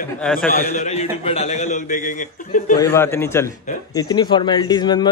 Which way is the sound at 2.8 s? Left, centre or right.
Centre.